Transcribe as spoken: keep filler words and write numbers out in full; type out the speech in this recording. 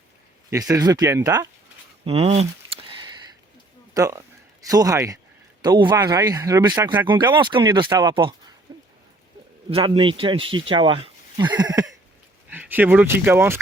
Jesteś wypięta? Mm. To słuchaj, to uważaj, żebyś tak taką gałązką nie dostała po żadnej części ciała. Się wróci gałązka.